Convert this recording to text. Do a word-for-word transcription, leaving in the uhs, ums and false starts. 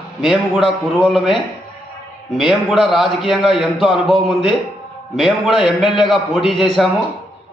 మేము కూడా కురువల్లమే, మేము కూడా రాజకీయంగా ఎంతో అనుభవం ఉంది, మేము కూడా ఎమ్మెల్యేగా పోటీ చేశాము.